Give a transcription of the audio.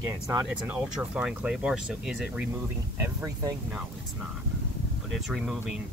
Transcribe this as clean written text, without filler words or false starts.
Again, it's an ultra fine clay bar, so is it removing everything? No, it's not. But it's removing